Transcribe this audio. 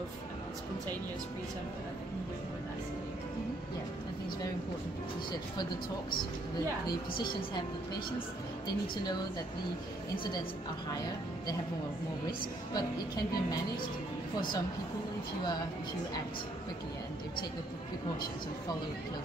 Spontaneous preterm birth in women with SLE. Yeah, I think it's very important, you said, for the talks the physicians have with patients. They need to know that the incidents are higher, they have more risk, but it can be managed for some people if you act quickly and you take the precautions and follow it closely.